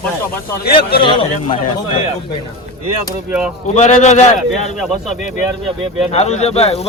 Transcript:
200, 200. 1 રૂપિયો. ઉભા રહેજો સાહેબ. 2 રૂપિયા, 202, 2 રૂપિયા, 2 2. સારું છે ભાઈ.